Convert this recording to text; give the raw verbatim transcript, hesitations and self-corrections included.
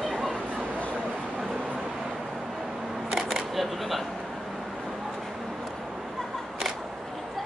그냥 누르면 안 돼.